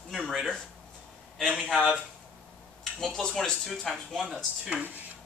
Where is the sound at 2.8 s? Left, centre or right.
Centre.